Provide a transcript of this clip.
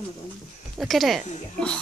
Look at it.